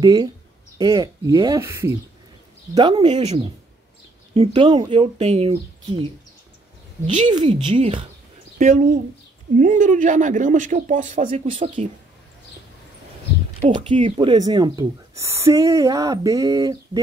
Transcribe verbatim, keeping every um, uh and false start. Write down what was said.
D, E e F dá no mesmo. Então, eu tenho que dividir pelo número de anagramas que eu posso fazer com isso aqui. Porque, por exemplo, C, A, B, D,